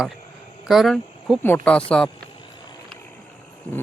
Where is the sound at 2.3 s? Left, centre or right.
Centre.